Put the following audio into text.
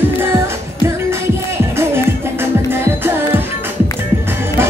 넌 내게 달려있단 것만 알아둬.